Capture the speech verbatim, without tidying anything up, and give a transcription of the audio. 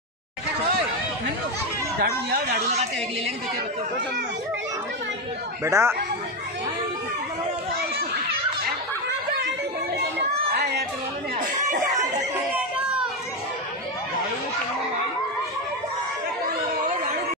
झाड़ू लिया, झाड़ू लगाते हुए ले लेंगे दो चार बच्चों को। बेटा। हाँ यार।